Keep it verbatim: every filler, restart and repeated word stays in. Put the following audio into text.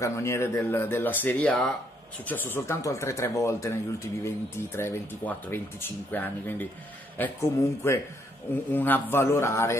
Capocannoniere del, della Serie A, successo soltanto altre tre volte negli ultimi ventitré, ventiquattro, venticinque anni, quindi è comunque un, un avvalorare.